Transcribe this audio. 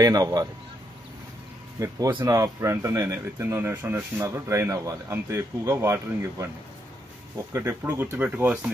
Drain అవ్వాలి. మీరు పోసిన వెంటనే విత్ ఇన్ నిమిషం నిమిషంన్నర డ్రైన్ అవ్వాలి. అంత ఎక్కువగా వాటరింగ్ ఇవ్వండి. ఒక్కటి ఎప్పుడు గుర్తుపెట్టుకోవాల్సింది.